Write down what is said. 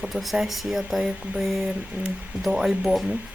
Фотосесія та якби до альбому.